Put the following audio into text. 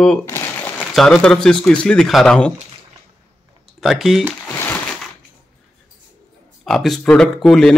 तो चारों तरफ से इसको इसलिए दिखा रहा हूं ताकि आप इस प्रोडक्ट को लेने।